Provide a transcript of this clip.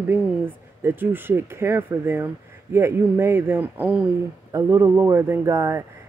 Beings that you should care for them, yet you made them only a little lower than God.